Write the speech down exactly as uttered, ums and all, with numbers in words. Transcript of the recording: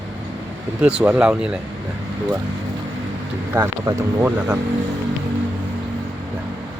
เป็นพืชสวนเรานี่แหละนะดูว่า กิ่งก้านเข้าไปตรงโน้นนะครับ นะ